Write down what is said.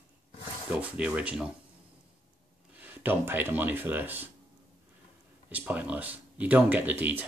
Go for the original. Don't pay the money for this. It's pointless. You don't get the detail.